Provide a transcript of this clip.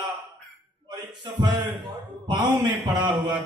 और एक सफर पाँव में पड़ा हुआ।